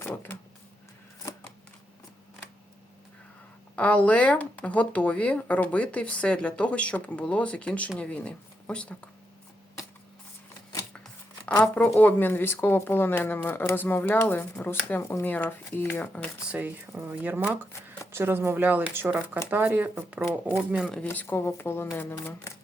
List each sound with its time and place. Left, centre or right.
0.0 s vehicle: left
3.8 s speech: left
11.6 s speech: left
16.5 s speech: centre
21.0 s speech: left
21.2 s speech: left